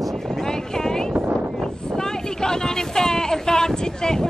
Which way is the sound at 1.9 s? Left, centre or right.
Centre.